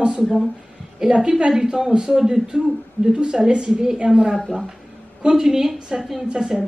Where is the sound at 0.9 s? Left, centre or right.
Right.